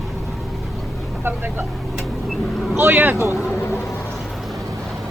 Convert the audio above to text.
A tamtego. O Jezu!